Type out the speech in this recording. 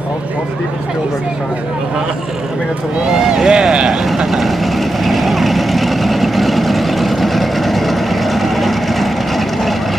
All Steven Spielberg aside. I mean, it's a little. Yeah.